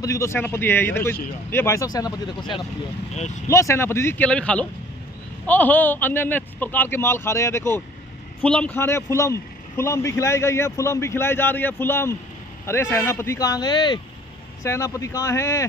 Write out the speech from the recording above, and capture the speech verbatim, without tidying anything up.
को तो सेनापति है ये देखो, ये भाई साहब सेनापति देखो, सेनापति है। लो सेनापति जी केला भी खा लो। ओहो, अन्य अन्य प्रकार के माल खा रहे हैं। देखो फुलम खा रहे हैं, फुलम फुलम भी खिलाई गई है, फुलम भी खिलाई जा रही है, फुलम। अरे सेनापति कहाँ गए, सेनापति कहाँ है?